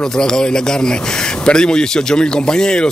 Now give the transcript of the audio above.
Los trabajadores de la carne. Perdimos 18.000 compañeros.